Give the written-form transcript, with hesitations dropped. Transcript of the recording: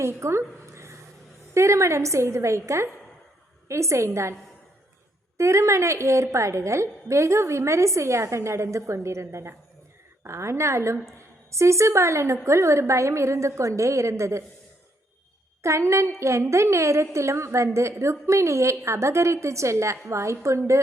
க்கும் திருமணம் செய்து வைக்க இசைந்தான். திருமண ஏற்பாடுகள் வெகு விமரிசையாக நடந்து கொண்டிருந்தன. ஆனாலும் சிசுபாலனுக்குள் ஒரு பயம் இருந்து கொண்டே இருந்தது. கண்ணன் எந்த நேரத்திலும் வந்து ருக்மிணியை அபகரித்து செல்ல வாய்ப்புண்டு.